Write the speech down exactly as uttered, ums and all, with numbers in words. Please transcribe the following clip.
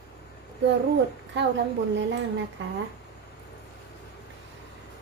ตัวรูดเข้าทั้งบนและล่างนะคะ